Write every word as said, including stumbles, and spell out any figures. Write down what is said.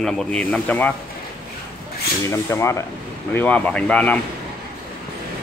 Là một nghìn năm trăm oát, một nghìn năm trăm oát ạ. Liwa bảo hành ba năm.